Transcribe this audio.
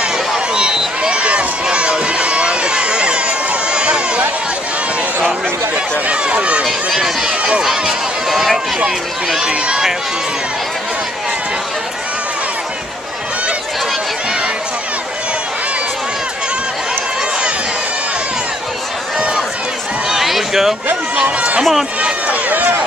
I mean, get that much experience. They're going to just throw it. So half of the game is going to be passes and. Here we go. Come on.